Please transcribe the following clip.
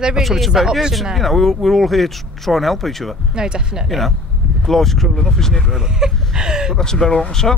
That's what it's There really is that about. Yeah, option there. You know, we're all here to try and help each other. No, definitely. You know, life's cruel enough, isn't it, really? But that's about all I can say.